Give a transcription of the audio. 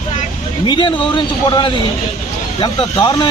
మీడియాను గౌరవించకపోవడం అనేది ఎంత దారుణం.